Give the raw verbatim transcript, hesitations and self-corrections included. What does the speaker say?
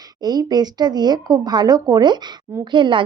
এই পেস্টটা দিয়ে খুব ভালো করে মুখে লাগিয়ে।